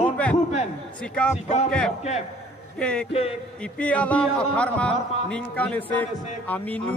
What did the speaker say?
Pen sika phokep ke ipi alam apharman ningkan isi aminu.